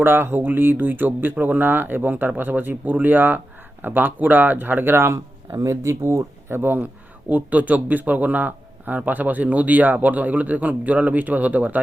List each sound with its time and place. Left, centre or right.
0.0 s speech: right
7.3 s speech: right